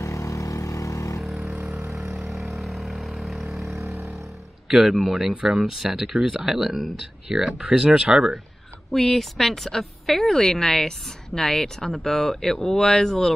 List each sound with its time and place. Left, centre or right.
0.0 s vehicle: left
2.5 s vehicle: centre
4.6 s speech: centre
8.9 s a woman's voice: centre